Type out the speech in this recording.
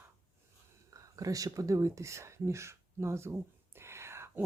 Краще подивитись, ніж назву.